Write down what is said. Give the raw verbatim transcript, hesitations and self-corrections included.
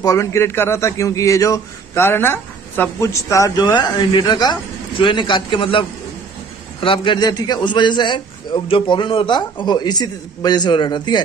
Problem create कर रहा था, क्योंकि ये जो तार है ना, सब कुछ तार जो है इंडिकेटर का चूहे ने काट के मतलब खराब कर दिया, ठीक है। उस वजह से जो प्रॉब्लम हो रहा था वो इसी वजह से हो रहा था, ठीक है।